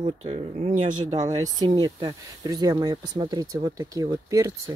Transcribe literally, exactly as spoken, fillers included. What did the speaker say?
Вот не ожидала я Симета. Друзья мои, посмотрите, вот такие вот перцы.